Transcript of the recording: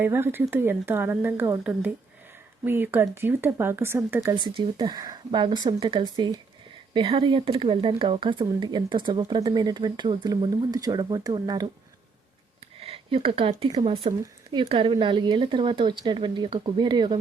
వైవాహిక జీవితం ఎంతో ఆనందంగా ఉంటుంది. మీ యొక్క జీవిత భాగస్వామితో కలిసి విహారయాత్రకు వెళ్ళడానికి అవకాశం ఉంది. ఎంతో శుభప్రదమైనటువంటి రోజులు ముందు ముందు చూడబోతూ ఉన్నారు. ఈ యొక్క కార్తీక మాసం ఈ యొక్క 64 ఏళ్ల తర్వాత వచ్చినటువంటి యొక్క కుబేర యోగం.